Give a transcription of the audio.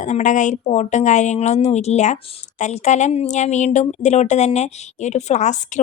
നമ്മുടെ കയ്യിൽ പോട്ടും കാര്യങ്ങളൊന്നും ഇല്ല. തൽക്കാലം ഞാൻ വീണ്ടും ഇതിലോട്ട് തന്നെ ഈ ഒരു ഫ്ലാസ്കിലോട്ട്.